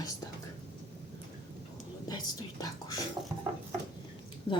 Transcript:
Ось так. Холодець той також.